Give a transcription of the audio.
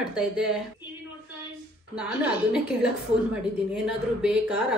ಮಾಡ್ತಾ ಇದ್ದೆ? ನಾನು ಅದನ್ನೇ ಕೇಳಕ್ ಫೋನ್ ಮಾಡಿದ್ದೀನಿ, ಏನಾದರೂ ಬೇಕಾ?